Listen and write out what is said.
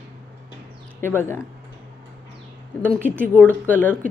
हे बघा, एकदम किती गोड कलर.